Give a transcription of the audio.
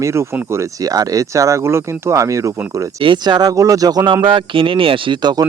রোপণ করেছি, আর এই চারাগুলো কিন্তু আমি রোপণ করেছি। এই চারাগুলো যখন আমরা কিনে নিয়ে আসি তখন